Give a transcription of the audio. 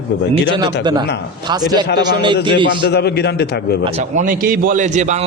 নিচে নামবে না। ফার্স্ট ল্যাকটেশনে 30 যাবে, গ্যারান্টি থাকবে ভাই। আচ্ছা, অনেকেই বলে যে বাংলা।